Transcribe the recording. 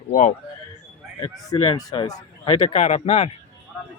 Wow, excellent size. ভাইটা কার আপনার?